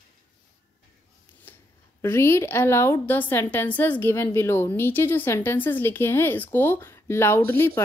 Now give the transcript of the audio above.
Read aloud the sentences given below. नीचे जो sentences लिखे हैं इसको लाउडली।